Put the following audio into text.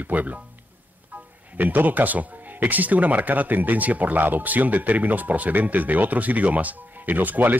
Pueblo. En todo caso, existe una marcada tendencia por la adopción de términos procedentes de otros idiomas en los cuales